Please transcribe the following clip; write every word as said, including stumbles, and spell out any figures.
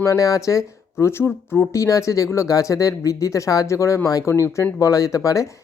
আছে, প্রচুর প্রোটিন আছে যেগুলো গাছেদের বৃদ্ধিতে সাহায্য করে, মাইক্রোনিউট্রিয়েন্ট বলা যেতে পারে।